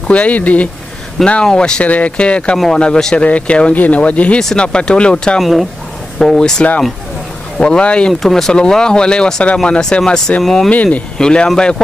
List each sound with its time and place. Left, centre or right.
0.1 s speech: left
1.2 s speech: centre
3.3 s speech: left
4.4 s speech: centre
5.4 s speech: centre
6.1 s speech: centre
7.5 s speech: centre
8.1 s speech: centre
10.4 s speech: centre
10.7 s speech: left
11.1 s speech: centre